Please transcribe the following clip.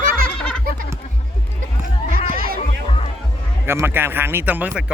กรรมการครั้งนี้ต้องเบิ่งสะก